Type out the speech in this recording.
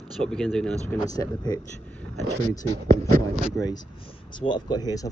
So what we're going to do now is we're going to set the pitch at 22.5 degrees. So what I've got here is I've